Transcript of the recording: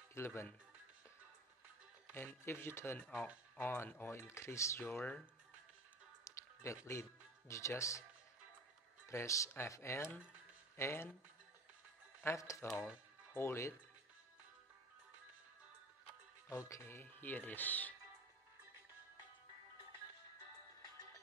11. And if you turn on or increase your backlit, you just press Fn and F12, hold it. Okay, here it is.